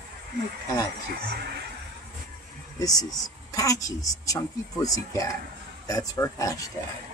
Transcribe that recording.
My Patches. This is Patches Chunky Pussycat. That's her hashtag.